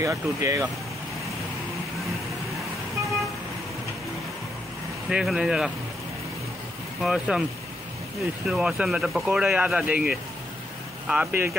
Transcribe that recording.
टूट जाएगा। देख लें ज़रा मौसम, इस मौसम में तो पकौड़े याद आ जाएंगे। आप भी।